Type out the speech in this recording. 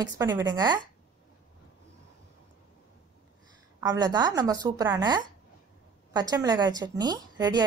Mix பண்ணி விடுங்க. அவ்வளோதான், நம்ம சூப்பரான பச்சை மிளகாய் சட்னி ரெடி.